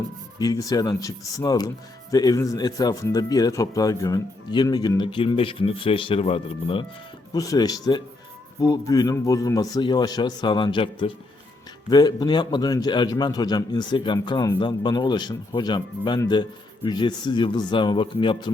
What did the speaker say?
Bilgisayardan çıktısını alın ve evinizin etrafında bir yere toprağa gömün. 20 günlük, 25 günlük süreçleri vardır bunların. Bu süreçte bu büyünün bozulması yavaş yavaş sağlanacaktır. Ve bunu yapmadan önce Ercüment Hocam Instagram kanalından bana ulaşın. Hocam, ben de ücretsiz yıldızname bakım yaptırmak